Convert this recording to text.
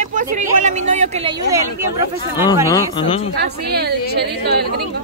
Puedo decir igual a mi novio que le ayude, él es bien profesional para eso. Ah, sí, el chelito, el gringo.